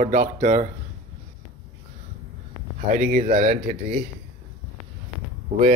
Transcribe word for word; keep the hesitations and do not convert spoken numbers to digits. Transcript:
Doctor hiding his identity. Where